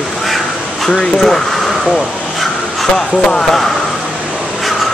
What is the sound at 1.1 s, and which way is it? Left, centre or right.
Speech, centre.